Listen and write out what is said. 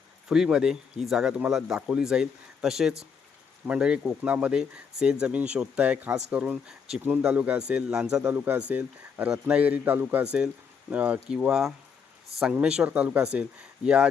फ्रीमध्ये ही जागा तुम्हाला दाखवली जाईल. तसेच मंडळी, कोकणामध्ये शेत जमीन शोधताय, खास करून चिपळूण तालुका असेल, लांजा तालुका असेल, रत्नागिरी तालुका असेल किंवा संगमेश्वर तालुका असेल, या.